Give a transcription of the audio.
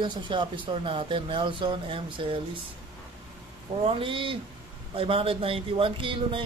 Sa Shopee store natin, Nelson M. Celis. For only 591 kilo na.